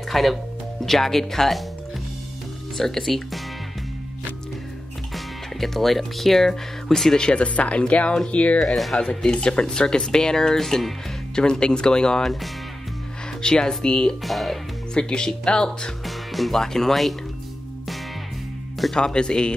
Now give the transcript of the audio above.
Kind of jagged cut, circusy. Try to get the light up here. We see that she has a satin gown here, and it has like these different circus banners and different things going on. She has the Freekyou Chic belt in black and white. Her top is a